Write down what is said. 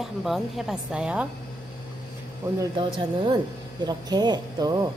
한번 해봤어요. 오늘도 저는 이렇게 또.